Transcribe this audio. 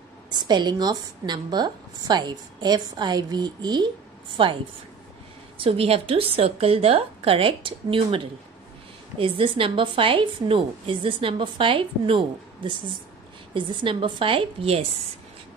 Spelling of number 5. F-I-V-E, 5. So we have to circle the correct numeral. Is this number 5? No. Is this number 5? No. Is this number 5? Yes.